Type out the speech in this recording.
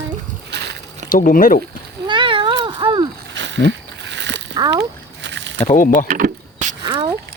ตกดุมได้ดุ น้าอุ้ม หืม เอา ให้พ่ออุ้มบ่ เอา